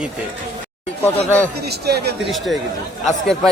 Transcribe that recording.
কতটা? 30 টাকা কেজি। আজকের।